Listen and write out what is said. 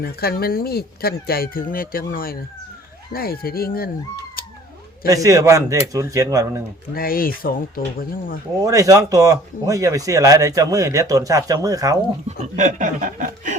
นะคันมันมีคันใจถึงเนี่ยจังน้อยนะได้เสียดีเงิน ได้ซื้อบ้านเลข07งวดวันหนึ่ง ได้สองตัวก็ยังว่า โอ้ได้สองตัวโอ้ยอย่าไปซื้อหลายเดี๋ยวเจ้ามือเดี๋ยวตนชาติเจ้ามือเขา